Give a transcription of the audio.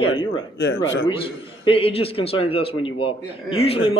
Yeah, you're right. You're right. Yeah, so- It just concerns us when you walk. Usually.